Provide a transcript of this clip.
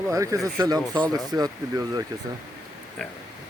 Herkese selam, sağlık, sıhhat diliyoruz herkese. Evet.